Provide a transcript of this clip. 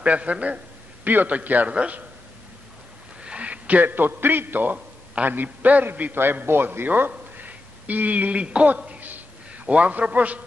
Πέθανε, ποιο το κέρδος. Και το τρίτο, ανυπέρβητο εμπόδιο, η υλικότης. Ο άνθρωπος